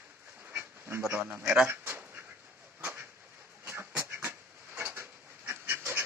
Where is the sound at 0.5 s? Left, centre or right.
Right.